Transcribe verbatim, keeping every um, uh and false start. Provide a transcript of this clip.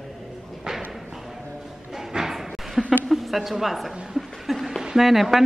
Sad ću vas. Ne, ne, pa.